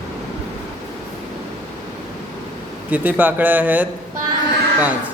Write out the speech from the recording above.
किती पाकळ्या आहेत? 5.